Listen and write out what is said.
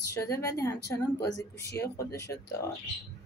شده ولی همچنان بازیگوشی خودشو داره.